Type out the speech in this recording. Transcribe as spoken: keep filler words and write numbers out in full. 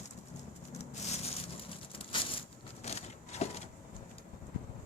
(no speech)